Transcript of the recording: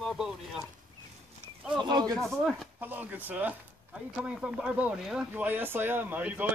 Barbonia. Hello, good sir. Are you coming from Barbonia? Yes, I am. Are you going?